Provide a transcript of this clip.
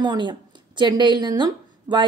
Harmonium. ചെണ്ടയിൽ നിന്നും.